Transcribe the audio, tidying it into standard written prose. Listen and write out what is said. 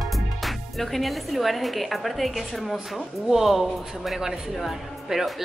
Lo genial de este lugar es de que, aparte de que es hermoso, wow, se muere con este lugar. Pero